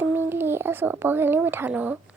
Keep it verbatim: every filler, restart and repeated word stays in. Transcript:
သမီးလေးအဲ့ဆိုအပေါ်ခင်းလေးဝတ်ထားနော်။